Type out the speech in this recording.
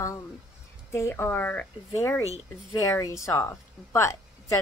They are very, very soft, but